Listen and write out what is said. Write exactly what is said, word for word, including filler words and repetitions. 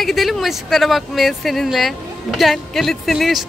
Gidelim mi ışıklara bakmaya seninle? Gel, gel hadi seninle.